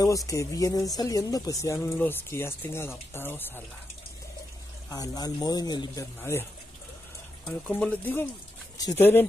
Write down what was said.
Huevos que vienen saliendo pues sean los que ya estén adaptados al modo en el invernadero. Como les digo, si ustedes ven.